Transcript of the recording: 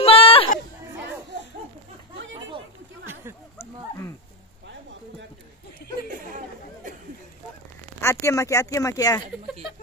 Ma. Atke make, atke make.